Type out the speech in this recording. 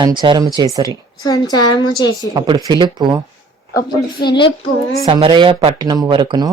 సంచారము చేసిరి. సంచారము చేసి. అప్పుడు ఫిలిప్పు అప్పుడు ఫిలిప్పు సమరయ పట్టణము వరకును.